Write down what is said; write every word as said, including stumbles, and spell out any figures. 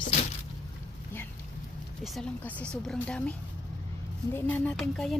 Yan. Isa lang kasi sobrang dami. Hindi na natin kaya.